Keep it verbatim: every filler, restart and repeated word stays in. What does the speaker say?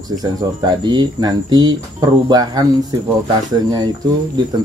Si sensor tadi nanti perubahan si voltasenya itu ditentukan.